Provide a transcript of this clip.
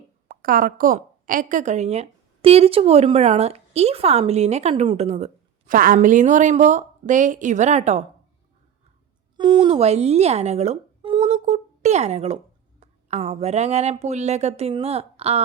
കറക്കവും ഒക്കെ കഴിഞ്ഞ് തിരിച്ചു പോരുമ്പോഴാണ് ഈ ഫാമിലീനെ കണ്ടുമുട്ടുന്നത്. ഫാമിലി എന്ന് പറയുമ്പോൾ ദേ ഇവരാട്ടോ, 3 വലിയ ആനകളും 3 കുട്ടി ആനകളും. അവരങ്ങനെ പുല്ലൊക്കെ തിന്ന്.